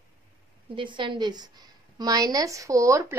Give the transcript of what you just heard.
This and this, minus 4.